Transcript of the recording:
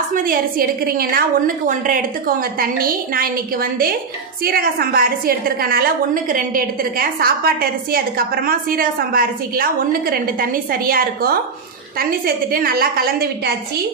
பாஸ்மதி அரிசி எடுக்கிறீங்கன்னா 1க்கு 1.5 எடுத்துக்கோங்க தண்ணி. நான் இன்னைக்கு வந்து சீரக சம்பா அரிசி எடுத்திருக்கனால 1க்கு 2 எடுத்திருக்கேன். சாப்பாட்டு அரிசி அதுக்கப்புறமா சீரக சம்பா அரிசிக்கெலாம் 1க்கு 2 தண்ணி சரியாக இருக்கும். தண்ணி சேர்த்துட்டு நல்லா கலந்து விட்டாச்சு.